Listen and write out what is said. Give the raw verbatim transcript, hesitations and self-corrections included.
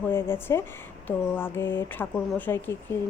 হয়ে গেছে। তো আগে ঠাকুরমশাই কী কী।